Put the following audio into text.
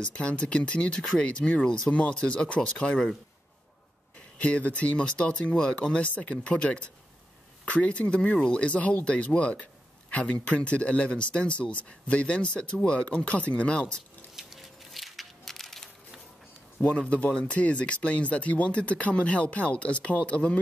Plan to continue to create murals for martyrs across Cairo. Here the team are starting work on their second project. Creating the mural is a whole day's work. Having printed 11 stencils, they then set to work on cutting them out. One of the volunteers explains that he wanted to come and help out as part of a